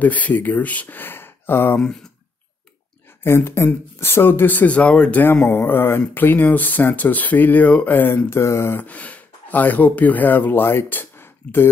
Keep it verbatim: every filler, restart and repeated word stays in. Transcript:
The figures. Um, and, and so this is our demo. Uh, I'm Plinio Santos Filho, and uh, I hope you have liked this.